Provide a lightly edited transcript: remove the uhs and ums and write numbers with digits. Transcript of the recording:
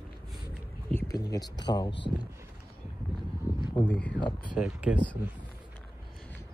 Ich bin jetzt draußen und ich habe vergessen,